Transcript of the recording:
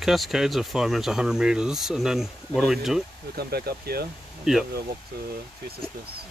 Cascades are 5 minutes, 100 metres, and then what do we do? We'll come back up here, and then we'll walk to Three Sisters.